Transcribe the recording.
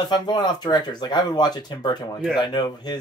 If I'm going off directors, like I would watch a Tim Burton one because I know